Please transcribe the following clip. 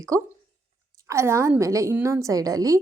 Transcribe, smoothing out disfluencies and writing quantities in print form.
ಅದಾದಮೇಲೆ ಇನ್ನೊಂದು ಸೈಡಲ್ಲಿ.